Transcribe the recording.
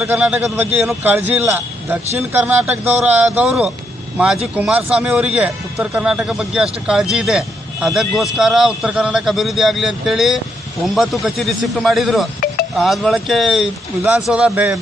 ಕರ್ನಾಟಕದ ಬಗ್ಗೆ ಏನೂ ಕಾಳಜಿ ಇಲ್ಲ. ದಕ್ಷಿಣ ಕರ್ನಾಟಕದವರು ಆದವರು ಮಾಜಿ ಕುಮಾರಸ್ವಾಮಿ ಅವರಿಗೆ ಉತ್ತರ ಕರ್ನಾಟಕ ಬಗ್ಗೆ ಅಷ್ಟು ಕಾಳಜಿ ಇದೆ. ಅದಕ್ಕೋಸ್ಕರ ಉತ್ತರ ಕರ್ನಾಟಕ ಅಭಿವೃದ್ಧಿ ಆಗಲಿ ಅಂತೇಳಿ 9 ಕಚೇರಿ ಶಿಫ್ಟ್ ಮಾಡಿದರು. ಆದ ಬಳಕೆ ವಿಧಾನಸೌಧ.